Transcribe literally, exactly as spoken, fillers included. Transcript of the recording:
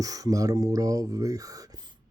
Marmurowych.